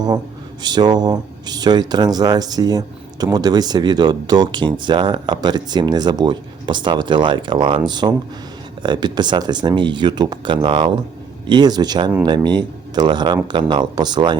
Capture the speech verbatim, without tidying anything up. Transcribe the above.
Всього, всієї транзакції. Тому дивися відео до кінця, а перед цим не забудь поставити лайк авансом, е, підписатись на мій YouTube канал і, звичайно, на мій телеграм канал. Посилання.